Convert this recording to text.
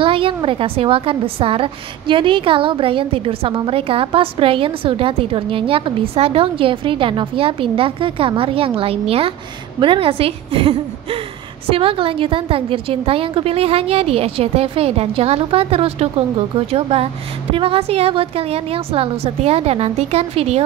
Yang mereka sewakan besar. Jadi kalau Brian tidur sama mereka, pas Brian sudah tidur nyenyak, bisa dong Jeffrey dan Novia pindah ke kamar yang lainnya. Benar gak sih? Simak kelanjutan Takdir Cinta yang Kupilih hanya di SCTV dan jangan lupa terus dukung Gogo Coba. Terima kasih ya buat kalian yang selalu setia dan nantikan video.